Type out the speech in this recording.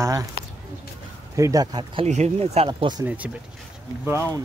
फेर डकार खाली हिरने साला पोसने छै बेटी। ब्राउन।